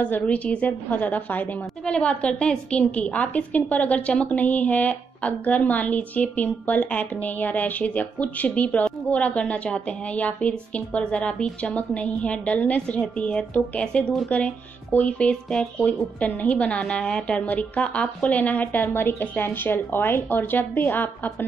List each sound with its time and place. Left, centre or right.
0.0 s speech: left
1.9 s speech: centre; by 21.5 s left